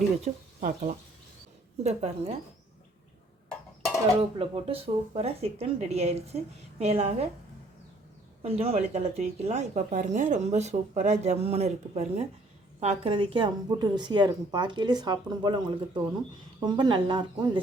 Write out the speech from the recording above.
வச்சு பார்க்கலாம். இப்போ பாருங்கள், கருவேப்பிலை போட்டு சூப்பராக சிக்கன் ரெடி ஆயிடுச்சு. மேலாக கொஞ்சமாக வழித்தலை தூக்கிக்கலாம். இப்போ பாருங்கள், ரொம்ப சூப்பராக ஜம்முன்னு இருக்குது பாருங்கள். பார்க்குறதுக்கே அம்புட்டு ருசியாக இருக்கும். பார்க்கையிலே சாப்பிடும் போல் உங்களுக்கு தோணும். ரொம்ப நல்லாயிருக்கும் இந்த.